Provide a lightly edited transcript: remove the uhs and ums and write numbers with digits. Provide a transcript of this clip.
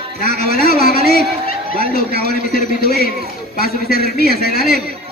Nakakawala, wakali. Baldog, nakuha ni Mr. Bituin. Paso Mr. Hermia sa ilalim.